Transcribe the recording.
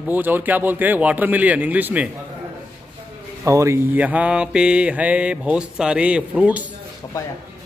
तरबूज और क्या बोलते हैं, वाटर मिलियन इंग्लिश में। और यहाँ पे है बहुत सारे फ्रूट्स। पपाया।